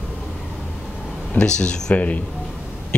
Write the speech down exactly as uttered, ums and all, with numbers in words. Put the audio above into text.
This is very